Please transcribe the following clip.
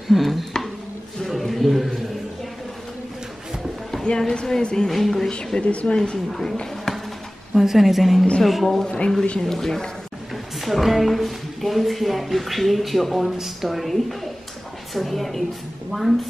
Yeah, this one is in English, but this one is in Greek. Oh, this one is in English. So both English and Greek. So guys, here you create your own story. So here it's once.